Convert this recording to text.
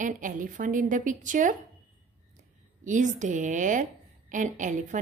An elephant in the picture? Is there an elephant?